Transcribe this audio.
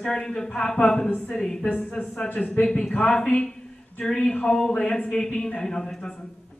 Starting to pop up in the city. Businesses such as Biggby Coffee, Dirty Hoe Landscaping, I know that doesn't